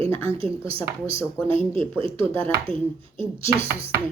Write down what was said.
Inaangkin ko sa puso ko na hindi po ito darating. In Jesus' name.